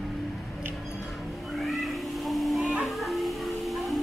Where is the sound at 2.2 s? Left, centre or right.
Centre.